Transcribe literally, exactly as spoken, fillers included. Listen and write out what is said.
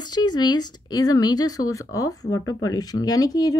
Industries waste is a major source of water pollution, यानी कि ये जो।